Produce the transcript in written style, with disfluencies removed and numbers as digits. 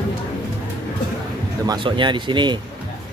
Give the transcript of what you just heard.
Itu masuknya di sini.